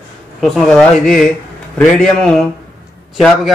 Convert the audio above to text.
చూస్తున్నాం కదా, ఇది రేడియము చేప.